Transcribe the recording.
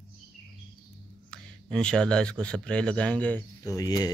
इंशाल्लाह इसको स्प्रे लगाएंगे तो ये।